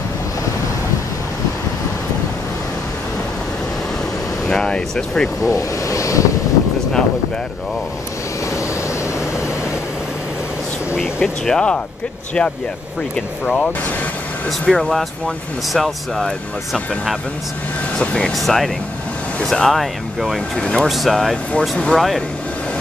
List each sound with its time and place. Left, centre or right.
4.5 s speech: centre
5.4 s speech: left
11.4 s speech: centre
14.7 s speech: centre
17.9 s speech: centre
18.3 s speech: centre
20.5 s speech: centre
20.9 s speech: centre
21.5 s speech: centre
21.9 s speech: centre